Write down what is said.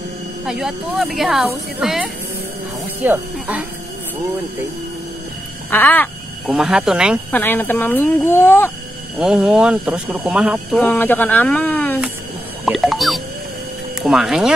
Ayo atuh, abi ge haus ieu teh. Haus ya? Ah, punting. Aa, Kumaha tuh, Neng? Pan ayeuna teh mah Minggu. Muhun, terus kudu kumaha tuh? Mau ngajakan ameng. Getek. Kumaha nya?